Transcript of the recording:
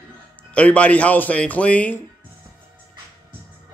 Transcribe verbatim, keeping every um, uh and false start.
Everybody house ain't clean.